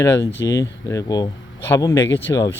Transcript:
라든지 그리고 화분 매개체가 없이.